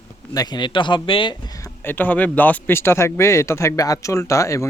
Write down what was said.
দেখেন এটা হবে ব্লাউজ পিসটা থাকবে, এটা থাকবে আঁচলটা এবং।